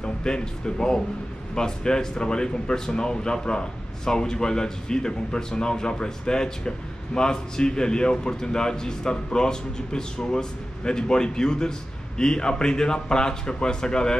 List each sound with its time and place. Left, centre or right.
0.0 s speech: left